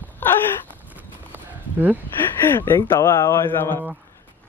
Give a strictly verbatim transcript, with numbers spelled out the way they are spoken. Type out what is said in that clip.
嗯？影到啊，好開心啊！